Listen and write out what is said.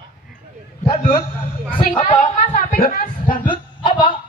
Dangdut? Sing Apa? Mas, apik, Mas. Dangdut apa?